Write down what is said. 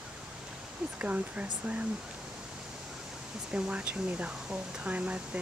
He's gone for a swim. He's been watching me the whole time I've been.